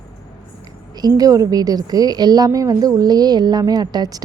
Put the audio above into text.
இங்கே ஒரு வீடு இருக்குது. எல்லாமே வந்து உள்ளேயே எல்லாமே அட்டாச்சாக.